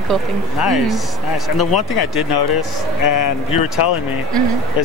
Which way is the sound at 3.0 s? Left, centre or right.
Left.